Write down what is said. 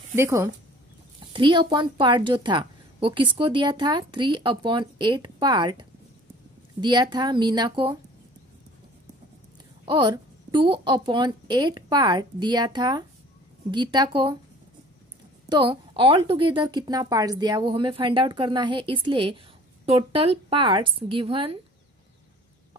देखो 3 upon part जो था वो किसको दिया था, 3/8 पार्ट दिया था मीना को, और 2/8 पार्ट दिया था गीता को। तो ऑल टुगेदर कितना पार्ट्स दिया वो हमें फाइंड आउट करना है, इसलिए total parts given.